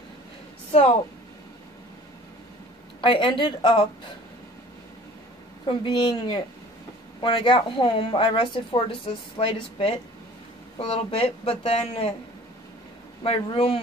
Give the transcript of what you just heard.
So, I ended up from being, when I got home, I rested for just the slightest bit, a little bit, but then my room